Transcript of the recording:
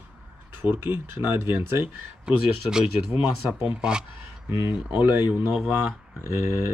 Czwórki, czy nawet więcej. Plus jeszcze dojdzie dwumasa, pompa oleju nowa.